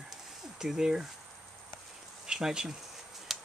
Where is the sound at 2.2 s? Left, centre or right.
Centre.